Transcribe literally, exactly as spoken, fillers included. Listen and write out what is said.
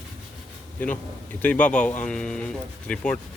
You know, ito ibabaw ang report.